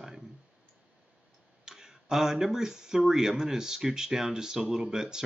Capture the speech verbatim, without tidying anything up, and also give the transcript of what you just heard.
Uh, number three, I'm gonna scooch down just a little bit.